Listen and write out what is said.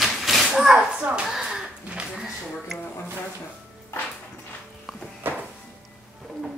That song. I'm still working on that one project.